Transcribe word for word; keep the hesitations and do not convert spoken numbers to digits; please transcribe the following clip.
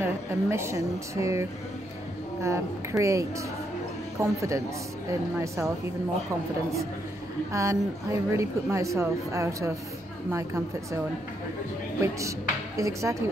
A, a mission to um, create confidence in myself, even more confidence, and I really put myself out of my comfort zone, which is exactly.